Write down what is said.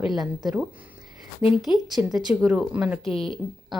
వీళ్ళందరూ. దీనికి చింత చిగురు మనకి.